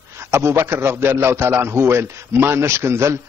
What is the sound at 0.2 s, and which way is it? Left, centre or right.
A man's voice, right.